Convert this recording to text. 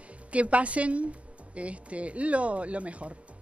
Que pasen lo mejor.